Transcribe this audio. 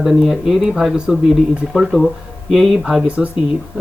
ಸಾಧನೆಯ AD ಭಾಗಿಸು BD is equal to AE ಭಾಗಿಸು CE.